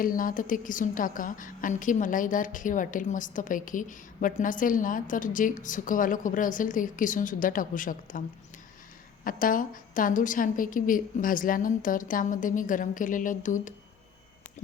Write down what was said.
ना तर ते किसून टाका, आणखी मलाईदार खीर वाटेल मस्तपैकी. बट नसेल ना तर जे सुकंवालं खोबरं असेल ते किसूनसुद्धा टाकू शकता. आता तांदूळ छानपैकी भाजल्यानंतर त्यामध्ये मी गरम केलेलं दूध.